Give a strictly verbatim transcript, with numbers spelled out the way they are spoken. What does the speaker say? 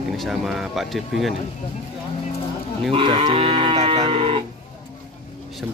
Ini sama Pak Debingan ini. Ini udah dimintakan.